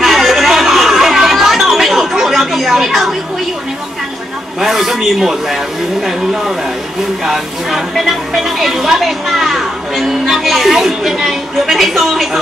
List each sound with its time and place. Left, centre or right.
0.0 s chatter: centre
4.6 s speech: centre
7.2 s speech: centre